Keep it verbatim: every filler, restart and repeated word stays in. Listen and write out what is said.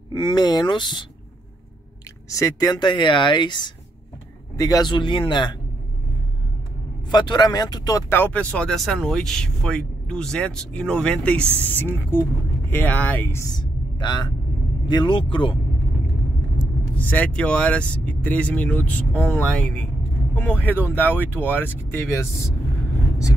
Menos setenta reais de gasolina. Faturamento total, pessoal, dessa noite foi duzentos e noventa e cinco reais, tá? De lucro. sete horas e treze minutos online. Vamos arredondar oito horas, que teve as